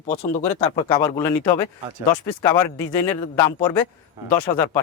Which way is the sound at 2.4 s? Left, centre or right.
Centre.